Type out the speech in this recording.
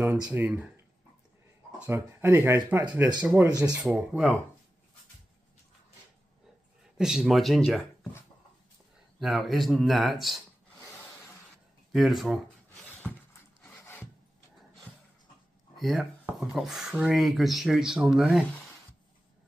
19. So, any case, back to this. So what is this for? Well, this is my ginger. Now, isn't that beautiful? Yeah, I've got three good shoots on there.